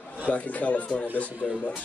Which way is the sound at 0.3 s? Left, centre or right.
Left.